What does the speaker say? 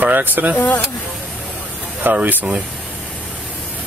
Car accident? How recently?